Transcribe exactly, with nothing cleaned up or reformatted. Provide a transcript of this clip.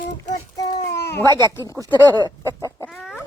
ว่าอยากกินกุเตอร์